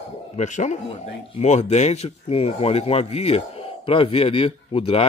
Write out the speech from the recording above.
Como é que chama? Mordente. Mordente com a guia, para ver ali o drive.